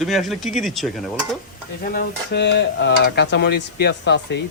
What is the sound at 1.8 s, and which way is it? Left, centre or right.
Speech, left.